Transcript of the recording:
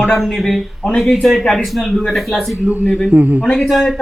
Modern নেবে, অনেকেই চায় ট্র্যাডিশনাল লুক, একটা ক্লাসিক লুক নেবেন, অনেকে চায়।